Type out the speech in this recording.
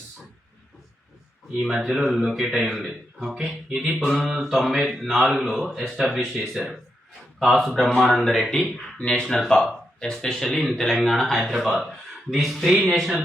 ఈ మధ్యలో లొకేట్ అయి ఉంది. ఓకే, ఇది 1994లో ఎస్టాబ్లిష్ చేశారు Kasu Brahmananda Reddy National Park, especially in Telangana, Hyderabad. These three national